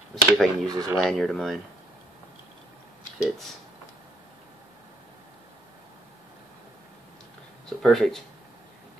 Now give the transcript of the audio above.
Let's see if I can use this lanyard of mine. Fits. So perfect.